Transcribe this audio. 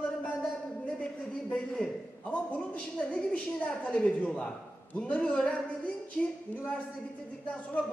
Benden ne beklediği belli. Ama bunun dışında ne gibi şeyler talep ediyorlar? Bunları öğrenmeliyim ki üniversite bitirdikten sonra.